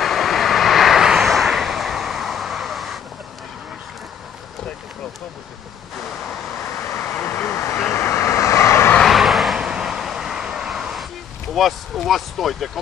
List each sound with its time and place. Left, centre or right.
0.0 s vehicle: centre
6.9 s vehicle: left
7.5 s vehicle: left
9.0 s vehicle: centre